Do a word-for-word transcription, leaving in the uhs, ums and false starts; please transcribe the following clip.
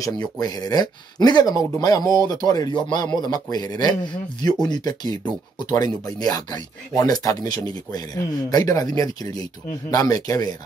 Ũkweherere nigetha maũndũ maya mothe twarĩrio maya mothe makweherere. Thiĩ ũnyite kĩndũ ũtware nyũmba-inĩ ya Ngai, wone stagnation ĩgĩkweherera. Ngai ndarathime athikĩrĩria aitũ na meke wega.